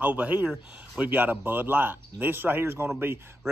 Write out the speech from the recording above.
Over here, we've got a Bud Light. And this right here is going to be